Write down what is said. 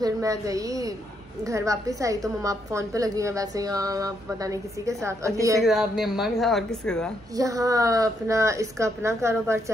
फिर मैं गई घर, वापस आई तो मम्मा फोन पे लगी है वैसे यहाँ पता नहीं किसी के साथ। और किसी के साथ, अपनी अम्मा के साथ और किसके साथ? यहाँ अपना इसका अपना कारोबार।